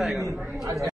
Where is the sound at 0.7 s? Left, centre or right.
Right.